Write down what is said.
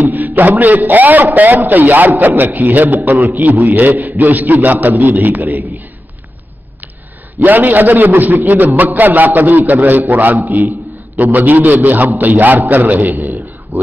तो हमने एक और कौम तैयार कर रखी है, मुकर्रर की हुई है, जो इसकी नाकदरी नहीं करेगी। यानी अगर ये मुशरिकीन मक्का नाकदरी कर रहे हैं कुरान की, तो मदीने में हम तैयार कर रहे हैं। वो।